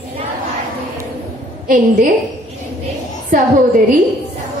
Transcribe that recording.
എന്റെ സഹോദരി.